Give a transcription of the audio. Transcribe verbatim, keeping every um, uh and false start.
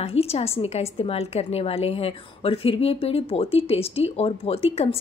ही चाशनी का इस्तेमाल करने वाले हैं और फिर भी ये पेड़े बहुत ही टेस्टी और बहुत ही कम।